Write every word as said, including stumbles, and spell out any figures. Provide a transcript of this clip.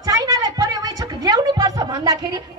चाइनालाई पर्यवेक्षक ल्याउनु पर्छ भन्दाखेरि।